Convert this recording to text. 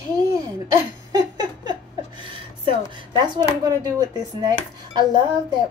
Tan. So that's what I'm going to do with this next. I love that.